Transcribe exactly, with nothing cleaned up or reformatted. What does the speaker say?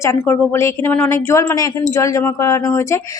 চান করবো বলে। এখানে মানে অনেক জল, মানে এখানে জল জমা করানো হয়েছে।